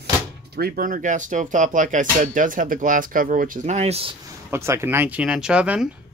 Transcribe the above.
Three burner gas stovetop, like I said, does have the glass cover, which is nice. Looks like a 19-inch oven.